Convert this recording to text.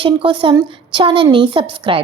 కోసం ఛానల్ని సబ్స్క్రైబ్.